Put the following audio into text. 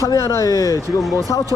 참외 하나에 지금 뭐 4, 5천.